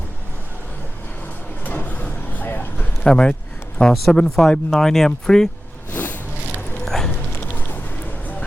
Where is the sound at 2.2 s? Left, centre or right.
Left.